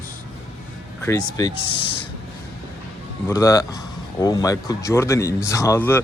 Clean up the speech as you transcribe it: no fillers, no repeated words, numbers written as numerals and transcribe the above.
Crispix. Burada o Michael Jordan imzalı.